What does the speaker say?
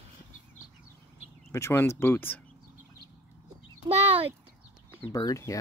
Which one's Boots? Bird. Bird, yeah.